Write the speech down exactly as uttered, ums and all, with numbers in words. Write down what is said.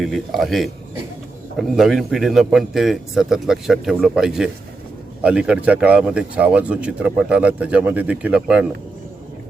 आहे आणि नवीन पिढीनं पण ते सतत लक्षात ठेवलं पाहिजे. अलीकडच्या काळामध्ये छावा जो चित्रपट आला, त्याच्यामध्ये देखील आपण.